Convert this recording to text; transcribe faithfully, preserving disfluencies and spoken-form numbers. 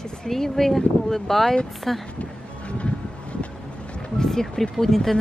Счастливые, улыбаются. У всех приподнятое.